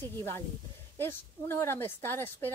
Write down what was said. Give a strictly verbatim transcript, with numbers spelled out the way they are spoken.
Sigui vàlid. És una hora més tard, espera.